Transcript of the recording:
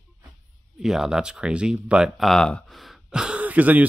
Yeah, that's crazy. But because then you